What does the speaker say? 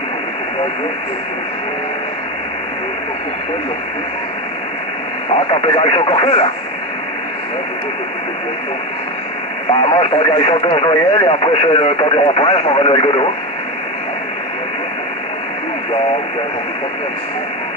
Ah, t'es en direction Corcelles? Bah, moi, je prends direction Gorge-Noyelles et après, je fais le tour du rond-point, je m'en vais à Noël-Godot.